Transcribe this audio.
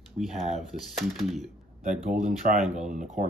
We have the CPU, that golden triangle in the corner.